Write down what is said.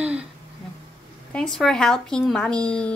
Thanks for helping, Mommy.